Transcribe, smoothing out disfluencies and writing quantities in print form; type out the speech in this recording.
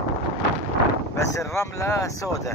بس الرملة سوداء.